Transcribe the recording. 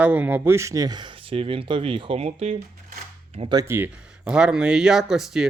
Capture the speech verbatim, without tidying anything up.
Ставимо обичні ці вінтові хомути. Отакі гарної якості.